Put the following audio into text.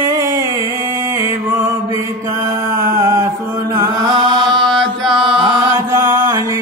गोपिका सोनाचा.